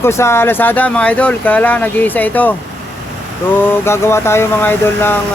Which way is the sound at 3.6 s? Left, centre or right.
Centre.